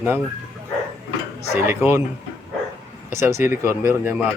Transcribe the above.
Ng silicone. Kasi ang silicone, meron niya mga